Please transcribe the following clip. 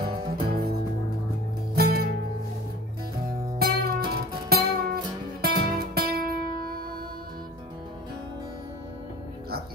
(no speech)